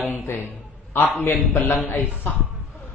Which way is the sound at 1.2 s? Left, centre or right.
Left.